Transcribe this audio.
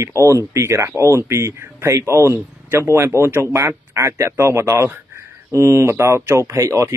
ប្អូនពីការ៉ាស់ប្អូនពី page ប្អូនអញ្ចឹងបងប្អូនចង់បានអាចតាក់ទងមកដល់ចូល page RT។